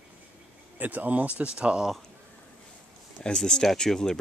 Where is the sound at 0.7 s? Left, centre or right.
Right.